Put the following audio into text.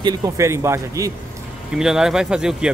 Que ele confere embaixo aqui, que o milionário vai fazer o que?